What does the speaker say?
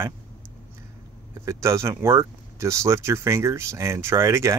If it doesn't work, just lift your fingers and try it again.